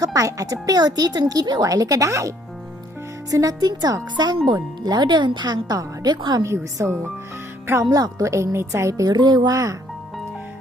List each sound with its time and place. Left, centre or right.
0.0 s speech: right
1.6 s a woman's voice: right
3.6 s speech: right
6.7 s speech: right
7.9 s speech: right
8.2 s a woman's voice: right
9.0 s speech: right